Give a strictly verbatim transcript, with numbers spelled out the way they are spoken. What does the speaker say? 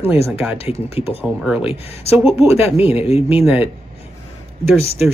Isn't God taking people home early. So what, what would that mean? It would mean that there's there's